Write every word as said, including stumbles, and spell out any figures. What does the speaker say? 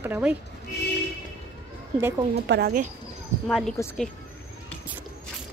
भाई देखो वहाँ पर आगे मालिक उसके।